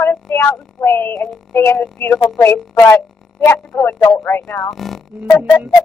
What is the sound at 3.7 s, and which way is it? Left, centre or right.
Speech, left.